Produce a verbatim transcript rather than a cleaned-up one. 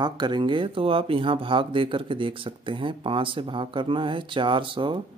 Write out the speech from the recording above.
भाग करेंगे तो आप यहाँ भाग दे करके देख सकते हैं, पाँच से भाग करना है चार सौ।